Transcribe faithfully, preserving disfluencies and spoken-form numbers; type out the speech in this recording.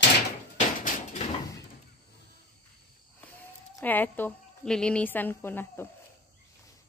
Kaya ito, lilinisan ko na to.